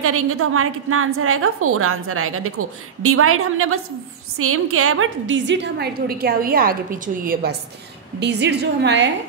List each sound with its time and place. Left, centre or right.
0.0 s a woman's voice: right